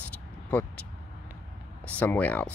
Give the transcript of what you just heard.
put somewhere else.